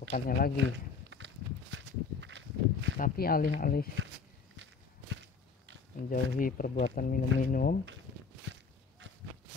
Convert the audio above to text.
Melakukannya lagi. Tapi alih-alih menjauhi perbuatan minum-minum,